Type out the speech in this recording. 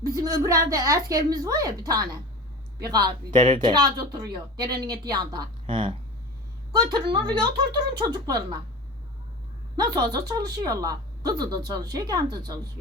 Bizim öbür evde eski evimiz var ya bir tane. Bir Derede. Kiracı oturuyor. Derenin eti yanında. He. Götürün oraya oturturun çocuklarına. Nasıl olsa çalışıyorlar. Kızı da çalışıyor, kendi de çalışıyor.